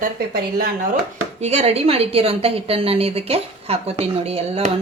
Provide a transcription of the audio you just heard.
Butter paper ಇಲ್ಲ ಅನ್ನೋರು ಈಗ ರೆಡಿ ಮಾಡಿಟ್ಟಿರೋಂಥ ಹಿಟ್ಟನ್ನು ನಾನು ಇದಕ್ಕೆ ಹಾಕೋತೀನಿ ನೋಡಿ ಎಲ್ಲವನ್ನು.